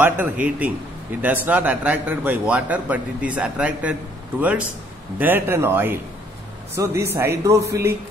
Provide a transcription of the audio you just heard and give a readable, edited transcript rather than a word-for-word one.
Water hating. It does not attracted by water, but it is attracted towards dirt and oil. So this hydrophilic